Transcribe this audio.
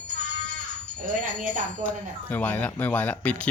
เออน่ะเมียสามตัวนั่นน่ะ ไม่ไหวแล้วไม่ไหวแล้วปิดคลิป